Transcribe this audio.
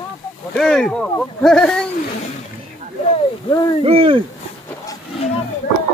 Hey. Hey.